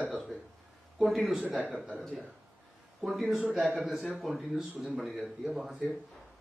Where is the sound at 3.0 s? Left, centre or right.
Centre.